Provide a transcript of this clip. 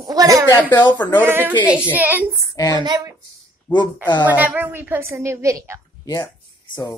Hit that bell for notifications. And whenever we post a new video. Yeah. So.